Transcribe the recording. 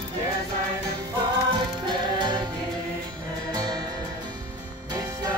Der seinem Volk begegnet. Nicht.